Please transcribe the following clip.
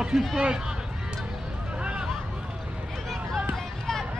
Two strikes.